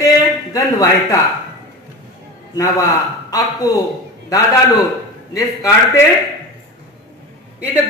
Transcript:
गंध वायता। नावा अक्कु दादालु नेस काड़ते। इद।